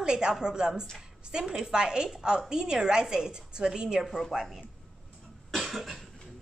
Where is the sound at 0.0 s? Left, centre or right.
Right.